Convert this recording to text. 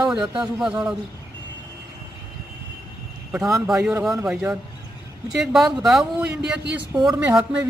हो जाता है सुबह साला तू। पठान भाई और अफगान भाईजान, मुझे एक बात बता, वो इंडिया की स्पोर्ट में हक में।